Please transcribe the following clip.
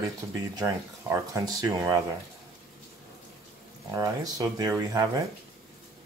Ready to be drink or consume rather. Alright, so there we have it.